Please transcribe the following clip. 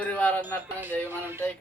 వారు అన్నట్టు చేయమనంటే.